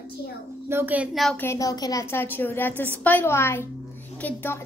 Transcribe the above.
Kill. No, okay, that's not true. That's a spider eye. Okay, don't.